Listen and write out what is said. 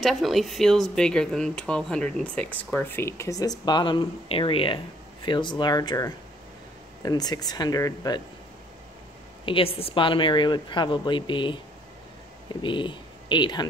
Definitely feels bigger than 1,206 square feet because this bottom area feels larger than 600, but I guess this bottom area would probably be maybe 800.